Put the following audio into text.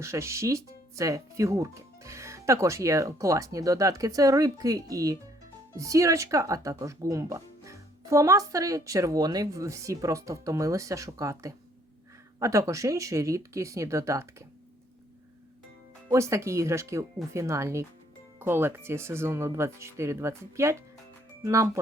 Лише 6 це фігурки. Також є класні додатки, це рибки і зірочка, а також гумба. Фломастери червоний, всі просто втомилися шукати. А також інші рідкісні додатки. Ось такі іграшки у фінальній колекції сезону 24-25 нам.